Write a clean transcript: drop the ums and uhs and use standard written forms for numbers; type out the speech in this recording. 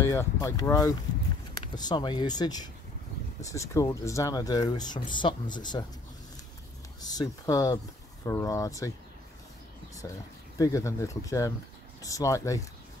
I grow for summer usage. This is called Xanadu. It's from Sutton's. It's a superb variety. It's bigger than Little Gem, slightly.